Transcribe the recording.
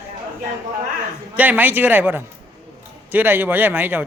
ยายไหมจื่อได้บ่นั่น จื่อได้อยู่บ่ยายไหมเจ้า